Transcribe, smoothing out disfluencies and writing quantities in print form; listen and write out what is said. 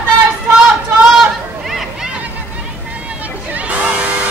Talk, talk!